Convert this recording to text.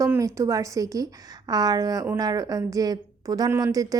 মৃত্যুবার্ষিকী। আর ওনার যে প্রধানমন্ত্রীত্বের।